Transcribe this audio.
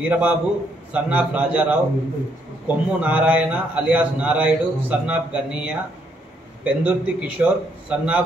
Veerababu son of Rajarao, Kommu Narayana alias Narayudu son of Gannaiah, Pendurthi Kishore son of.